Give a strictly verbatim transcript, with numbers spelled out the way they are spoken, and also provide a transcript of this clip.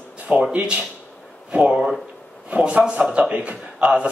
For each, for, for some subtopic, uh, the